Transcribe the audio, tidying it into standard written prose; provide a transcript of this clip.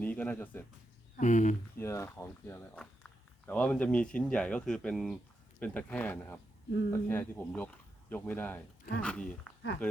นี้ก็น่าจะเสร็จ อืม เคลียร์ของเคลียร์อะไรออก แต่ว่ามันจะมีชิ้นใหญ่ก็คือเป็นตะแคร่นะครับ ตะแคร่ที่ผมยกไม่ได้ ค่ะ ดี ค่ะ เคย